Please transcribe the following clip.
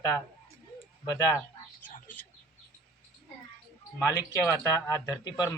બધા માલિક કહેવાતા આ ધરતી પર.